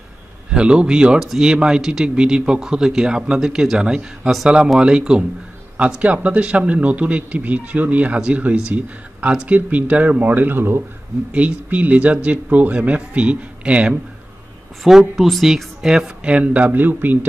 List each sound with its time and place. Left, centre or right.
0.5 s speech: centre; by 10.8 s right
11.3 s speech: right
14.8 s speech: centre
16.3 s speech: right